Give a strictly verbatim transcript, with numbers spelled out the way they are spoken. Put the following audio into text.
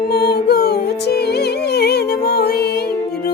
মাগো চিন্ময়ী।